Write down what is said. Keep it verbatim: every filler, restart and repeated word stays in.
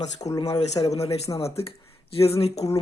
Nasıl kurulumlar vesaire, bunların hepsini anlattık. Cihazın ilk kurulumu.